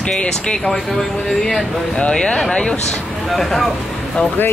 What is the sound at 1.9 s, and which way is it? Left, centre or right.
Speech, left.